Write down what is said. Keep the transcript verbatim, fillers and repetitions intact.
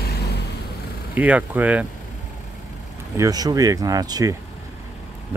Iako je još uvijek, znači,